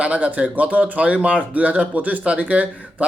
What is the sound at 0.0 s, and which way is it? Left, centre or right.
Speech, right.